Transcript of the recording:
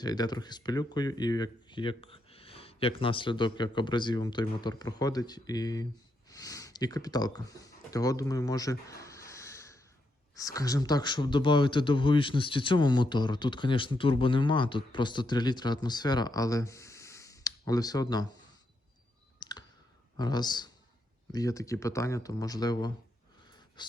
Йде трохи з пилюкою, і як наслідок, як абразивом той мотор проходить, і капіталка. Того, думаю, може, скажімо так, щоб додати довговічності цьому мотору. Тут, звісно, турбо нема, тут просто 3 літри атмосфера, але все одно. Раз є такі питання, то можливо.